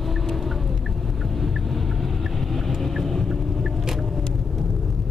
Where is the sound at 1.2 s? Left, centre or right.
Centre.